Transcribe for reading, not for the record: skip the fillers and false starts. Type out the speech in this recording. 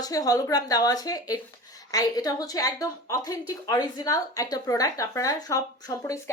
আছে, হলোগ্রাম দেওয়া আছে। এটা হচ্ছে একদম অথেন্টিক অরিজিনাল একটা প্রোডাক্ট। আপনারা সব সম্পূর্ণ।